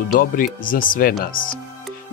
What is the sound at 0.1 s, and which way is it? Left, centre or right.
Speech, left.